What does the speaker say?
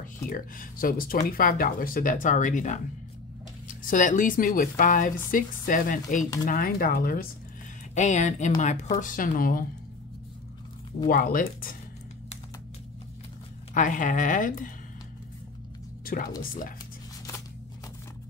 Here. So it was $25. So that's already done. So that leaves me with $5, $6, $7, $8, $9. And in my personal wallet, I had $2 left.